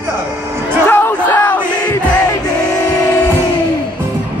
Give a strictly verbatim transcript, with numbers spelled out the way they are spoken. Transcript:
Don't tell me, baby!